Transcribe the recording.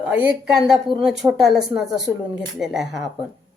एक कांदा पूर्ण छोटा लसणाचा सोलून घेतलेला आहे हा आपण.